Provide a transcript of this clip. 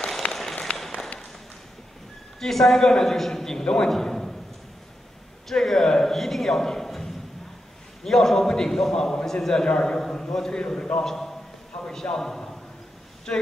第三个呢，就是顶的问题，这个一定要顶。你要说不顶的话，我们现在这儿有很多推手的高手，他会笑你的。这。